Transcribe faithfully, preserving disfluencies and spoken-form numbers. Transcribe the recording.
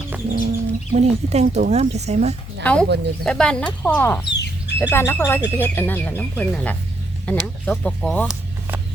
อืมมื้อนี้คือแต่งตัวงามไปไสมา เอาไปบ้านนคร ไปบ้านนครว่าสิไปเฮ็ดอันนั้นล่ะน้ำเพิ่นน่ะล่ะอันหยังสปก.